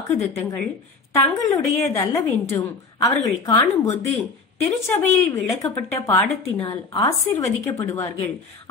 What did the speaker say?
வாக்குத்தத்தங்கள் தங்களுடையதல்லவென்றும் அவர்கள் காணும்போது திருச்சபையில் விளக்கப்பட்ட பாடத்தினால் ஆசீர்வதிக்கப்படுவார்கள்.